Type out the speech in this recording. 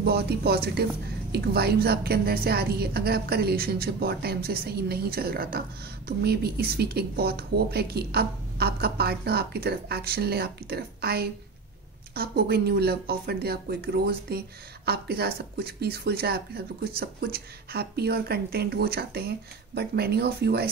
बहुत ही पॉजिटिव एक वाइब्स आपके अंदर से आ रही है। अगर आपका रिलेशनशिप बहुत टाइम से सही नहीं चल रहा था तो मे बी इस वीक एक बहुत होप है कि अब आपका पार्टनर आपकी तरफ एक्शन ले, आपकी तरफ आए, आपको कोई new love offer दे, आपको एक रोज़ दे, आपके साथ सब कुछ पीसफुल चाहे, आपके साथ सब कुछ हैप्पी और कंटेंट वो चाहते हैं। But many of you I